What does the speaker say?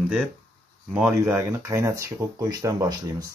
Deb mol yuragini qaynatishga qo'yib qo'yishdan boshlaymiz.